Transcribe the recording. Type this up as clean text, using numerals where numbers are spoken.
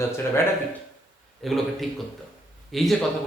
যাচ্ছে, এটা bad habit, এগুলোকে ঠিক করতে হবে। এই যে কথা।